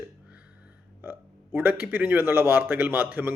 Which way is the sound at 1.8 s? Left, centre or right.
Right.